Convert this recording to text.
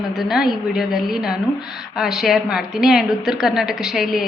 ಅನ್ನೋದನ್ನು ಈ ವಿಡಿಯೋದಲ್ಲಿ ನಾನು ಶೇರ್ ಮಾಡ್ತೀನಿ. ಆ್ಯಂಡ್ ಉತ್ತರ ಕರ್ನಾಟಕ ಶೈಲಿ.